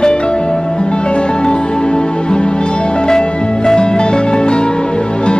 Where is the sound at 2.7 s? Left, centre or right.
Left.